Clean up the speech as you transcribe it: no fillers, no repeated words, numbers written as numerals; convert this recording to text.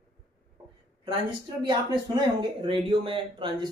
Transistor भी आपने सुने होंगे, रेडियो में ट्रांजिस्टर।